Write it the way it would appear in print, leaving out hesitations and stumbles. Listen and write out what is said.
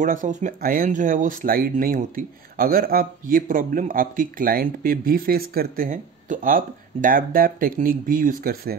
थोड़ा सा उसमें आयरन जो है वो स्लाइड नहीं होती। अगर आप ये प्रॉब्लम आपकी क्लाइंट पे भी फेस करते हैं तो आप dab dab technique भी यूज़ कर सकते हैं।